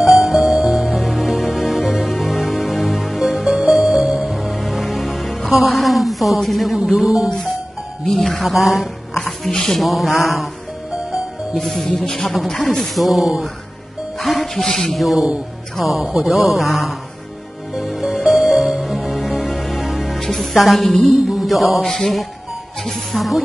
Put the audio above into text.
خواهرم فاطمه اون روز بی‌خبر از پیش ما رفت، مثل یک کبوتر سرخ پر کشید و تا خدا رفت. چه صمیمی بود و عاشق، چه سبک.